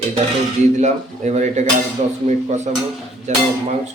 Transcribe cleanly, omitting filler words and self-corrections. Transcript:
এই দেখো দিয়ে দিলাম। এবার এটাকে আর 10 মিনিট কষাবো যেন মাংস।